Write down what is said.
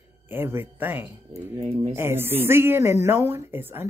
Everything. You ain't missing And a beat. seeing and knowing is